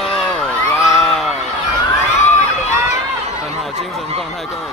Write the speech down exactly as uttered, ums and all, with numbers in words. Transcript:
哇，很好，精神状态跟我。